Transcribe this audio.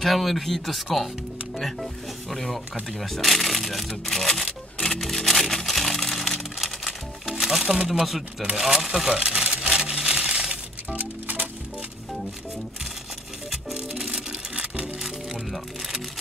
キャラメルヒートスコーンね、これを買ってきました。じゃあちょっと温めてますって言ったね。あ、あったかい。こんな。